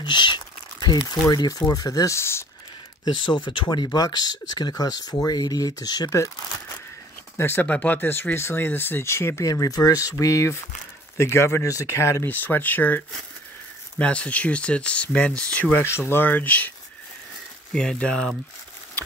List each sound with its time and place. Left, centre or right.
0.0 s crumpling: left
1.3 s speech: left
3.1 s speech: left
7.3 s speech: left
7.6 s speech: centre; by 9.5 s left
9.5 s speech: left
10.1 s speech: left
17.7 s speech: centre